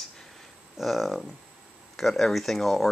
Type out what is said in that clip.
Got everything all